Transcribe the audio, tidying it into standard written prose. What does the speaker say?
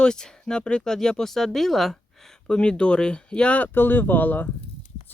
Ось, наприклад, я посадила помідори, я поливала.